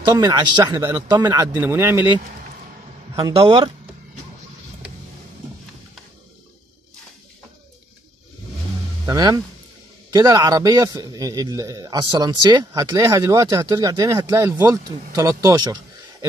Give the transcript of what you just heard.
نطمن على الشحن بقى، نطمن على الدينامو. نعمل إيه؟ هندور. تمام كده. العربية على الصلنسيه هتلاقيها دلوقتي، هترجع تاني هتلاقي الفولت 13.